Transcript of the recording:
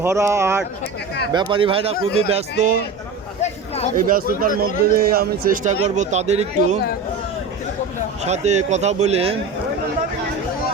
ভরা হাট, ব্যাপারী ভাইরা খুবই ব্যস্ত। এই ব্যস্ততার মধ্যে দিয়ে আমি চেষ্টা করব তাদের একটু সাথে কথা বলে।